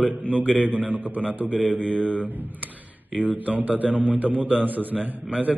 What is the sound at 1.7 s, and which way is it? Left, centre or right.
Mantra, left.